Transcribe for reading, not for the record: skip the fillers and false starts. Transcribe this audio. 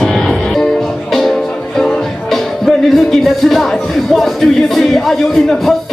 When you're looking at your life, what do you see? Are you in a